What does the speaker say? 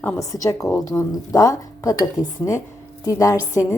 Ama sıcak olduğunda patatesini dilerseniz.